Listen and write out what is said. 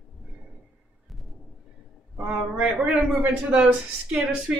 All right, we're gonna move into those skater sweep.